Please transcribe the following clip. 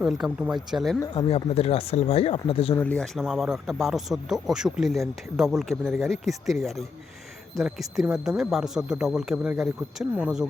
Welcome to my channel. আমি আপনাদের রাসেল ভাই, আপনাদের জন্য নিয়ে আসলাম আবারও একটা 12-14 অশোক লিল্যান্ড ডবল কেবিনের গাড়ি, কিস্তির গাড়ি। যারা কিস্তির মাধ্যমে 12-14 ডবল কেবিনের গাড়ি খুঁজছেন, মনোযোগ।